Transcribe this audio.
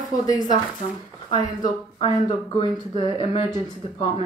4 days after, I end up going to the emergency department.